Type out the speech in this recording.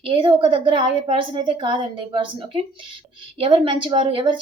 ఏదో ఒక దగ్గర ఆగే పర్సన్ అయితే కాదండి ఈ పర్సన్. ఓకే. ఎవరు మంచివారు, ఎవరు